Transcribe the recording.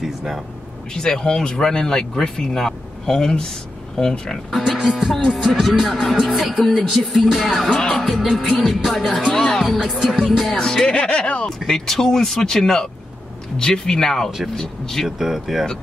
Now. She said Holmes running like Griffey now. Holmes running. Bitches tone switching up. We take them to Jiffy now. We thicker than peanut butter. He nothing like Skippy now. Chill. They tune switching up. Jiffy now. Jiffy. Yeah.